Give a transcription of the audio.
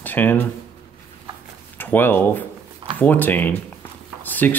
10, 12, 14, 16,